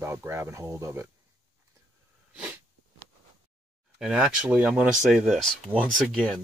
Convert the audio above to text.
About grabbing hold of it. And actually, I'm going to say this once again.